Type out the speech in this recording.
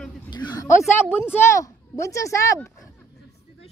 Oh, sub, bunso! Bunso, sub!